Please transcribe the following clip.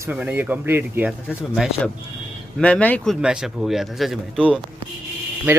में मैंने ये कंप्लीट किया था। सच में मैशअप, मैं ही खुद मैशअप हो गया था सच में। तो मेरे।